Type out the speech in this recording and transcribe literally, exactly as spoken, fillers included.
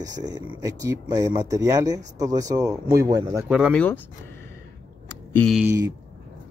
eh, equip-, eh, materiales, todo eso muy bueno, ¿de acuerdo, amigos? Y